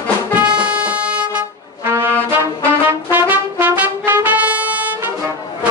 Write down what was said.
(no speech)